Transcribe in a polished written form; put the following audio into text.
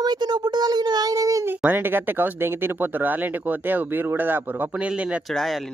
మన ఇంటికి వస్తే కౌసు దెంగి తినిపోతారు, వాళ్ళ ఇంటికి పోతే బీరు కూడా దాపరు. పప్పు నీళ్ళు తినచ్చుడా.